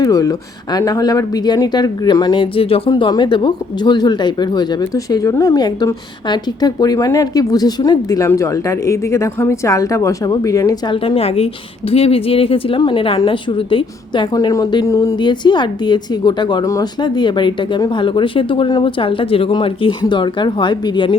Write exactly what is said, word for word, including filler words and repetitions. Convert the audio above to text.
রইলো। আর না হলে আবার বিরিয়ানিটার মানে যে যখন দমে দেবো ঝোল ঝোল টাইপের হয়ে যাবে। তো সেই জন্য আমি একদম ঠিকঠাক পরিমাণে আর কি বুঝে শুনে দিলাম জলটা। আর এইদিকে দেখো আমি চালটা বসাবো। বিরিয়ানির চালটা আমি আগেই ধুয়ে ভিজিয়ে রেখেছিলাম, মানে রান্নার শুরুতেই। তো এখন এর মধ্যে নুন দিয়েছি আর দিয়েছি গোটা গরম মশলা দিয়ে এবার এটাকে আমি ভালো করে সেদ্ধ করে নেবো চালটা, যেরকম আর কি দরকার হয় বিরিয়ানি।